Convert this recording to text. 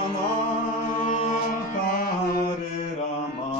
Hare Rama.